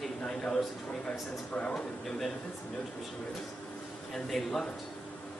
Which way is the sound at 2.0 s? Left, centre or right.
Centre.